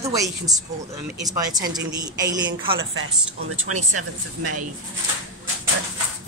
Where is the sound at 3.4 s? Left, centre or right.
Right.